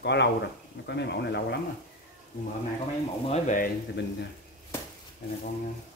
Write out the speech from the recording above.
Có lâu rồi, nó có mấy mẫu này lâu lắm rồi, nhưng mà hôm nay có mấy mẫu mới về thì mình đây là con.